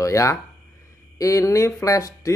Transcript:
Ya, ini flash.